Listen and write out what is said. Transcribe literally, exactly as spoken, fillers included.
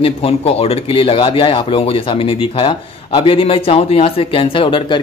Phone को order के लिए लगा दिया है, आप लोगों को जैसा मैंने दिखाया। अब यदि मैं चाहूँ तो यहाँ से कैंसिल ऑर्डर कर।